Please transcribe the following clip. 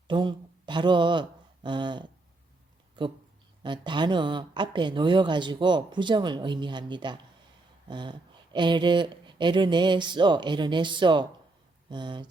바로 그 단어 앞에 놓여 가지고 부정을 의미합니다. 에르네소, 에르네소.